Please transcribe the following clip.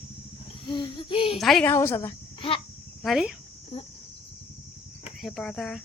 झाली का हौस आता? झाली. हे पाहता.